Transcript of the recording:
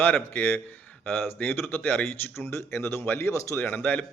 നേതൃത്വത്തെ അറിയിച്ചിട്ടുണ്ട് എന്നതും വലിയ വസ്തുതയാണ്. എന്തായാലും.